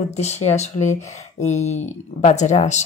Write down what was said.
উদ্দেশ্যে আসলে এই বাজারে আসা।